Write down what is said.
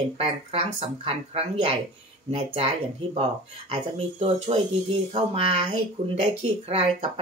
ยนแปลงครั้งสำคัญครั้งใหญ่นะจ๊ะอย่างที่บอกอาจจะมีตัวช่วยดีๆเข้ามาให้คุณได้คลี่คลายกับ